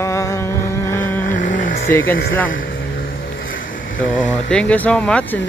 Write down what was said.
Seconds lang. So, thank you so much.